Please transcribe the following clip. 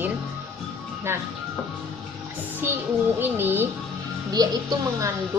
Nah, si ungu ini dia itu mengandung